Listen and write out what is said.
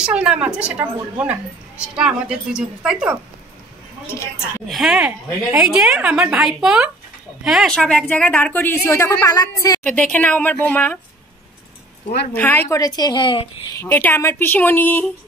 Special নাম আছে, সেটা বলবো না, সেটা আমাদের দুজনের, তাই তো? ঠিক আছে। হ্যাঁ, এই যে আমার ভাইপো, হ্যাঁ সব এক জায়গায় দাঁড় করিয়েছি, ওই দেখো পালাচ্ছে। তো দেখে নাও আমার বৌমা হাই করেছে। হ্যাঁ, এটা আমার পিসিমণি।